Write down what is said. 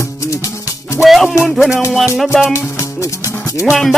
Gwe mun tona wan bam. Wan.